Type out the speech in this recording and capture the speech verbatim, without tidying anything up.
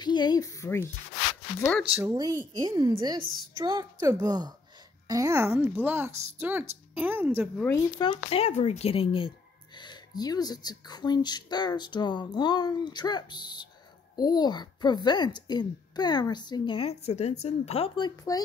P A free, virtually indestructible, and blocks dirt and debris from ever getting in. Use it to quench thirst on long trips or prevent embarrassing accidents in public places.